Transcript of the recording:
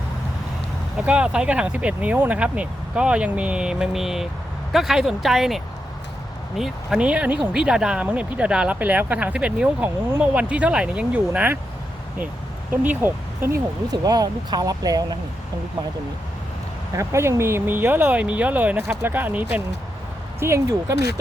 แล้วก็ไซส์กระถาง 11 นิ้วนะครับนี่ก็ยังมีมันมีก็ใครสนใจเนี่ย นี่อันนี้ของพี่ดาดามั้งเนี่ยพี่ดาดารับไปแล้วกระถาง 11 นิ้วของเมื่อวันที่เท่าไหร่เนี่ยยังอยู่นะ นี่ต้นที่ 6 ต้นที่ 6 รู้สึกว่าลูกค้ารับแล้วนะนี่ต้นลูกไม้ตัวนี้ นะครับก็ยังมีเยอะเลยมีเยอะเลยนะครับ แล้วก็อันนี้เป็น ที่ยังอยู่ก็มี